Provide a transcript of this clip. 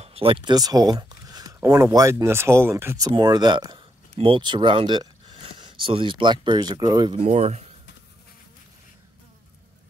Like this hole. I want to widen this hole and put some more of that mulch around it so these blackberries will grow even more.